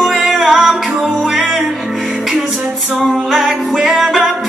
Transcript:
Where I'm going, 'cause I don't like where I've